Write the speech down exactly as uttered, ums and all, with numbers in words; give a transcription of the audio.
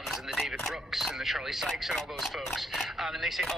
And the David Brooks and the Charlie Sykes and all those folks. Um, and they say, oh,